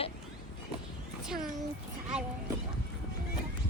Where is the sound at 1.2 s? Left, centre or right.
Centre.